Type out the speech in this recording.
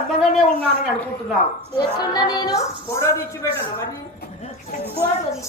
అందంగానే ఉన్నానని అనుకుంటున్నావు. ఎట్లున్నా నేను? ఫోటో తెచ్చి పెట్టను మరి. ఫోటో.